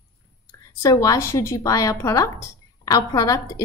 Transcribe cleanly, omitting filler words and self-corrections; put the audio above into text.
So why should you buy our product? Our product